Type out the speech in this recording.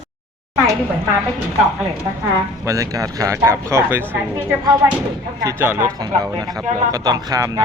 ไปนี่เหมือนมาไม่ถึงเกาะเกร็ดนะคะ บรรยากาศขากลับเข้าไปสู่ มีเฉพาะวันหยุดเท่านั้น ที่จอดรถของเรานะครับ เราก็ต้องข้าม